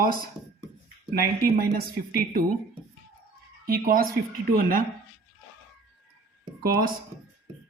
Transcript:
Cos 90 minus 52, ಈ ಕಾಸ್ 52 ಅನ್ನು ಕಾಸ್.